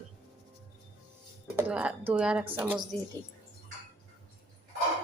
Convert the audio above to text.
দই আর এক চামচ দিয়ে দিই।